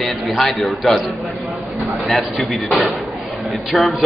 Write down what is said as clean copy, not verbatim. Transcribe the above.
Stands behind it or doesn't. And that's to be determined. In terms